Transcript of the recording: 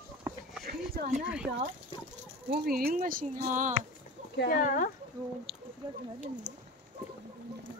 जाना है क्या? वो वीविंग मशीन है। हाँ। क्या? वो किसी का घर है ना?